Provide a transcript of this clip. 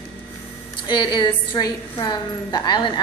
It is straight from the island.